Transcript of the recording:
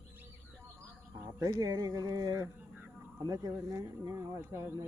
അപ്പഴേക്ക് കയറി അമ്മയ്ക്ക് പിന്നെ.